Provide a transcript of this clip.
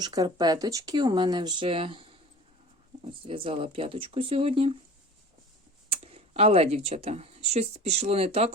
Шкарпеточки у мене вже зв'язала п'яточку сьогодні. Але, дівчата, щось пішло не так.